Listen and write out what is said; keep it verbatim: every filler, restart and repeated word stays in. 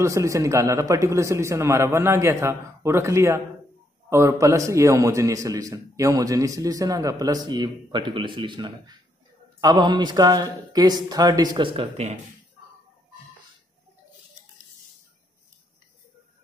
Solution निकालना था, particular solution हमारा वन आ गया था वो रख लिया, और प्लस ये होमोजेनियस सोल्यूशन, ये होमोजेनियस सोल्यूशन आ गया प्लस ये पर्टिकुलर सोल्यूशन आ गया। अब हम इसका case third discuss करते हैं।